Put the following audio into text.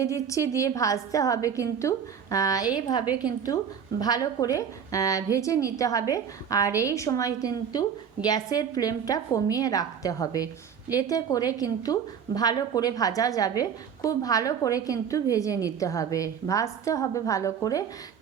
দিচ্ছি, দিয়ে ভাজতে হবে কিন্তু। এইভাবে কিন্তু ভালো করে ভেজে নিতে হবে। আর এই সময় কিন্তু গ্যাসের ফ্লেমটা কমিয়ে রাখতে হবে, এতে করে কিন্তু ভালো করে ভাজা যাবে। খুব ভালো করে কিন্তু ভেজে নিতে হবে, ভাজতে হবে ভালো করে।